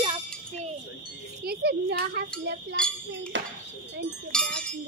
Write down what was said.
Flop thing. You should not have flip flop thing. And.